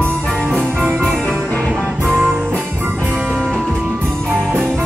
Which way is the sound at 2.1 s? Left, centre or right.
Centre.